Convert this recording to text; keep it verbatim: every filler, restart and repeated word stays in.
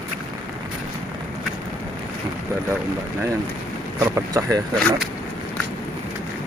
Nah, itu ada ombaknya yang terpecah ya karena.